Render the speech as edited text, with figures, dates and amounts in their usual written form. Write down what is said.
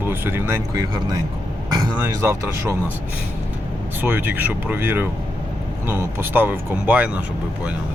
Було все рівненько і гарненько. Значить, завтра що в нас? Сою тільки що провірив, ну, поставив комбайна, щоб ви поняли.